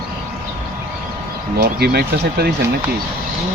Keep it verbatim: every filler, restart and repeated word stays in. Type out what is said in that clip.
লর কি মাইপা সাইপা দিছেন নাকি?